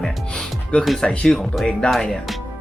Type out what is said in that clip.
เนี่ย ก็คือใส่ชื่อของตัวเองได้เนี่ย